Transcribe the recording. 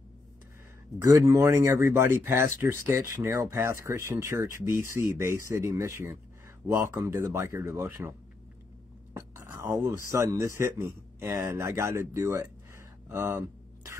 Good morning, everybody. Pastor Stitch, Narrow Path Christian Church, BC, Bay City, Michigan. Welcome to the Biker Devotional. All of a sudden, this hit me, and I got to do it.